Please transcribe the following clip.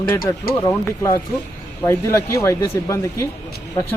ఉండేటట్లు round the clock వైద్యులకి, వైద్య సిబ్బందికి రక్షణ.